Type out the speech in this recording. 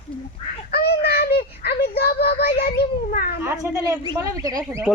আমি না, আমি জব বলে নিমু না। আচ্ছা, তাহলে বলে ভিতরে রেখে দাও।